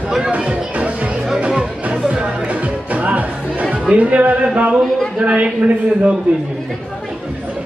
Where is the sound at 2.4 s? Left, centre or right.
Right.